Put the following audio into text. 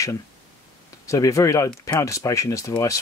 So there'll be a very low power dissipation in this device.